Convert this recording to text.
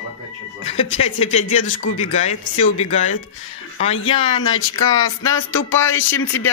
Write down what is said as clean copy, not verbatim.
Опять дедушка убегает, все убегают. А Яночка, с наступающим тебя!